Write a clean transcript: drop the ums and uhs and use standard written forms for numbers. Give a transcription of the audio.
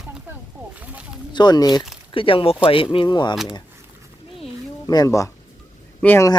ทางเทิงโขงยังบ่ค่อยมี โซนนี้คือจังบ่ค่อยมีงัวแม่ มีอยู่ แม่นบ่ มีห่